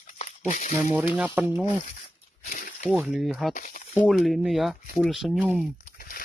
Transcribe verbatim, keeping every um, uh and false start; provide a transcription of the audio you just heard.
Uh, memorinya penuh. Uh, lihat full ini ya, full senyum.